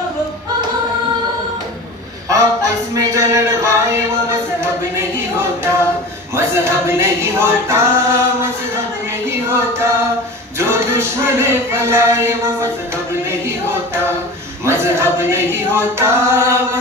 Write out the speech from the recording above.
आपस में जो लड़वाए वो मजहब नहीं होता, मजहब नहीं होता, मजहब नहीं होता। जो दुश्मन फैलाए वो मजहब नहीं होता, मजहब नहीं होता।